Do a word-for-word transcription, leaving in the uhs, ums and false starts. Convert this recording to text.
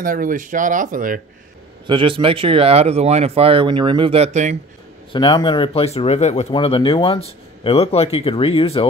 That really shot off of there. So just make sure you're out of the line of fire when you remove that thing. So now I'm gonna replace the rivet with one of the new ones. It looked like you could reuse the